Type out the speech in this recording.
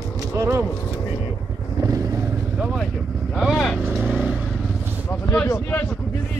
За раму зацепили, ёпта. Давай, ёпта. Давай! Надо лебедку. Снежек убери.